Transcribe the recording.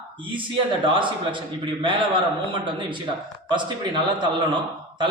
ஈஸியாக அந்த டார்சிஃப்ளெக்ஷன் இப்படி மேலே வர மூவ்மெண்ட் வந்து இனிஷியேட் ஆகும். ஃபர்ஸ்ட் இப்படி நல்லா தள்ளணும்.